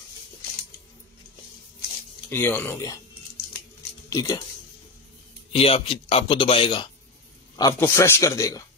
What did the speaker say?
ये ऑन हो गया, ठीक है। ये आपको दबाएगा, आपको फ्रेश कर देगा।